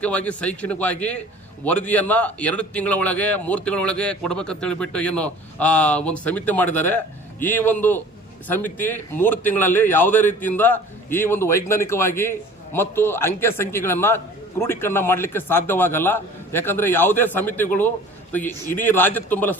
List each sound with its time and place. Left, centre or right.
0.0 s a man's voice: centre